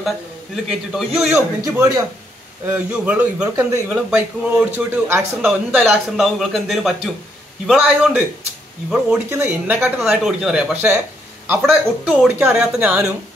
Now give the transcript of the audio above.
ഇതിൽ കയറ്റിട്ടോ, അയ്യോ അയ്യോ എനിക്ക് പേടിയാ, അയ്യോ ഇവൾക്ക് എന്ത്, ഇവള് ബൈക്കും ഓടിച്ചു പോയിട്ട് ആക്സിഡന്റ് ആവും, എന്തായാലും ആക്സിഡന്റ് ആവും, ഇവൾക്ക് എന്തെങ്കിലും പറ്റും. ഇവളായതുകൊണ്ട് ഇവൾ ഓടിക്കുന്ന എന്നെക്കാട്ടി നന്നായിട്ട് ഓടിക്കുന്ന അറിയാം. പക്ഷേ അവിടെ ഒട്ടും ഓടിക്കാൻ അറിയാത്ത ഞാനും.